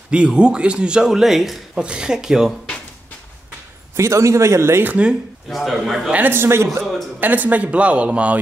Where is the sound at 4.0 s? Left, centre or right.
Right.